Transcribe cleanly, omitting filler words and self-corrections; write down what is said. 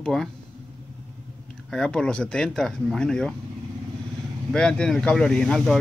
¿Eh? Allá por los 70, me imagino yo. Vean, tiene el cable original todavía.